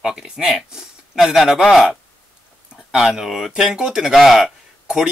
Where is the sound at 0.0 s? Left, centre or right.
Centre.